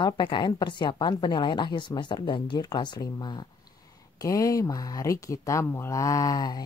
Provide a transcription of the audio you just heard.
PKN persiapan penilaian akhir semester ganjil kelas 5. Oke, mari kita mulai.